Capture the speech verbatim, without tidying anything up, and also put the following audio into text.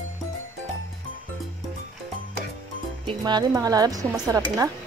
Tikman natin mga lalabs kung masarap na.